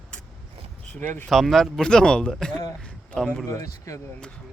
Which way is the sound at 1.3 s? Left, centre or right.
Centre.